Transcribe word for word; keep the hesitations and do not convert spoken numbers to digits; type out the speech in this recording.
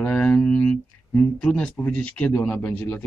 mm, trudno jest powiedzieć, kiedy ona będzie, dlatego.